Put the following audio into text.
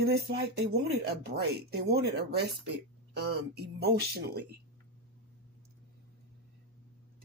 And it's like they wanted a break. They wanted a respite emotionally.